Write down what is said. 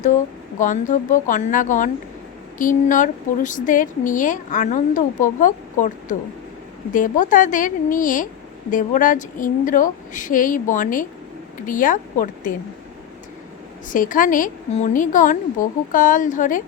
গন্ধর্ব কন্যাগণ, কিন্নর পুরুষদের নিয়ে আনন্দ উপভোগ করত। দেবতাদের নিয়ে দেবরাজ ইন্দ্র সেই বনে ক্রীড়া করতেন। সেখানে মুনিগণ বহুকাল ধরে।